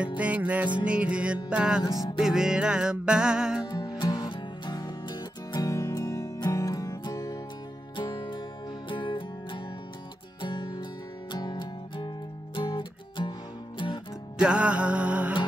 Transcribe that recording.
Thing that's needed by the spirit I abide. The dark.